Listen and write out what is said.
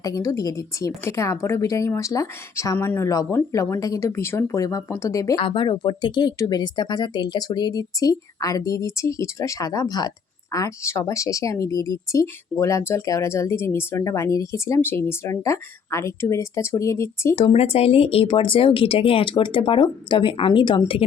কিন্তু দিয়ে দিচ্ছি। থেকে আবারও বিরিয়ানি মশলা, সামান্য লবণ, লবণটা কিন্তু ভীষণ পরিমাপ মতো দেবে। আবার ওপর থেকে একটু বেরেস্তা ভাজা তেলটা ছড়িয়ে দিচ্ছি আর দিয়ে দিচ্ছি কিছুটা সাদা ভাত। আর সবার শেষে আমি দিয়ে দিচ্ছি গোলাপ জল, কেওড়া জল দিয়ে যে মিশ্রণটা বানিয়ে রেখেছিলাম সেই মিশ্রণটা, আর একটু বেরেস্তা ছড়িয়ে দিচ্ছি। তোমরা চাইলে এই পর্যায়েও ঘিটাকে অ্যাড করতে পারো, তবে আমি দম থেকে।